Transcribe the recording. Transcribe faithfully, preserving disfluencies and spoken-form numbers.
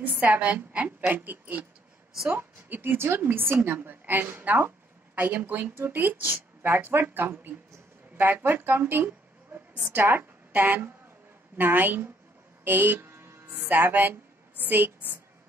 Seven and twenty-eight. So it is your missing number. And now I am going to teach backward counting. Backward counting start ten, nine, eight, seven, six,